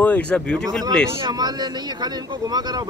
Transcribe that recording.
It's a beautiful place. हमारे लिए नहीं है, खाली इनको घुमा कर।